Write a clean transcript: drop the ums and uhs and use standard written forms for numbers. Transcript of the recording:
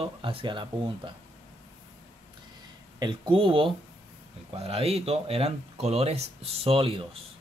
Hacia la punta. El cubo, el cuadradito, eran colores sólidos.